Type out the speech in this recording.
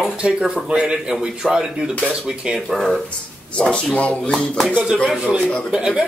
Don't take her for granted, and we try to do the best we can for her. So she won't leave us. Because eventually,